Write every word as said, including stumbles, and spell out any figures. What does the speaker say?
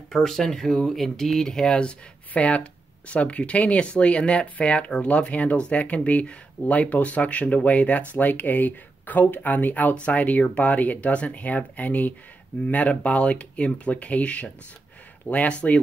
Person who indeed has fat subcutaneously, and that fat or love handles, that can be liposuctioned away. That's like a coat on the outside of your body. It doesn't have any metabolic implications. Lastly,